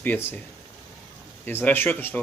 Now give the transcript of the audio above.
Специи. Из расчета, что